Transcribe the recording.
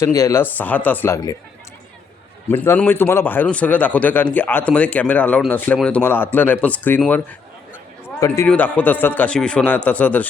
घ्यायला 6 तास लागले. मित्रांनो, मी तुम्हाला बाहेरून सगळं दाखवतो आहे, कारण की आतमध्ये कॅमेरा अलाउड नसल्यामुळे तुम्हाला आतलं नाही, पण स्क्रीनवर कंटिन्यू दाखवत असतात काशी विश्वनाथाचं दर्शन.